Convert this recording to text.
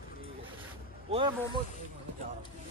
ओए मोमो।